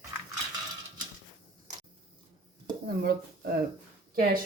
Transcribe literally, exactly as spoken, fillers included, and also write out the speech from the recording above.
നമ്മൾ കാഷ്യൂ.